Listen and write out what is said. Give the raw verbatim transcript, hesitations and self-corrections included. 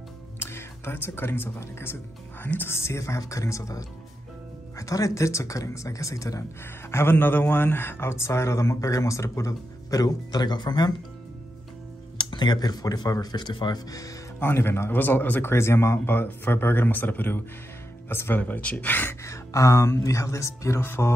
I thought I took cuttings of that. I guess it, I need to see if I have cuttings of that. I thought I did took cuttings. I guess I didn't. I have another one outside of the Bergamota de Peru that I got from him. I think I paid forty-five or fifty-five. I don't even know. It was a, it was a crazy amount, but for Bergamota de Peru, that's really, really cheap. Um, you have this beautiful